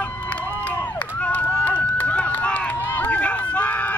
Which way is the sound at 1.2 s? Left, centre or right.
Left.